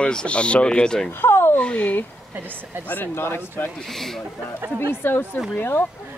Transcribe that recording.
Was So good. Amazing. Holy! I did not expect it to be like that. To be so surreal.